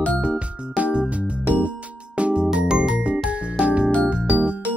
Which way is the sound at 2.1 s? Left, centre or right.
Right.